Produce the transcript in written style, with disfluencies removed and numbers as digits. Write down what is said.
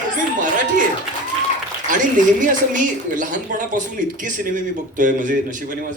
मी मराठी आहे. आणि नेहमी असं मी लहानपणापासून इतके सिनेमे मी बघतोय, म्हणजे नशिबाने माझं.